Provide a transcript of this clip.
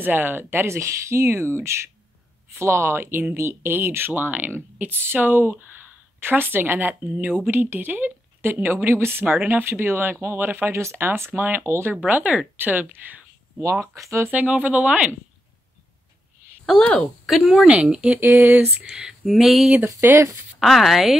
That is a huge flaw in the age line. It's so trusting, and that nobody did it, that nobody was smart enough to be like, well, what if I just ask my older brother to walk the thing over the line? Hello, good morning. It is May the 5th. I